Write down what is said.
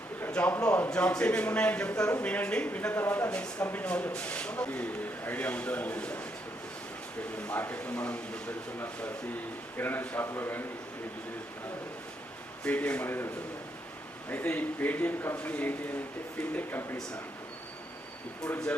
జాబ్లో జాబ్స్ ఏమేమి ఉన్నాయని చెప్తారు, వినండి. విన్న తర్వాత నెక్స్ట్ కంపెనీ వాళ్ళు చెప్తారు. ఈ ఐడియా ఉంటుందని నేను ఎక్స్పెక్ట్ చేస్తున్నాను. పేటిఎం మార్కెట్లో మనం వెళ్తున్న ప్రతి కిరాణా షాప్లో కానీ ఈ బిజినెస్ పేటిఎం అనేది ఉంటుంది. అయితే ఈ పేటిఎం కంపెనీ ఏంటి అని అంటే ఫిన్టెక్ కంపెనీస్ అని అంటారు. ఇప్పుడు.